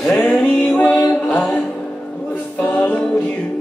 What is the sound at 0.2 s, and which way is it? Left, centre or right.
Music, centre.